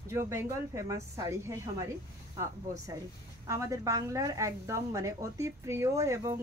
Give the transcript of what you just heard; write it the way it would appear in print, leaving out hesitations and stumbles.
जो बंगाल फेमस साड़ी है हमारी, वो শাড়ি আমাদের বাংলার একদম মানে অতি প্রিয় এবং।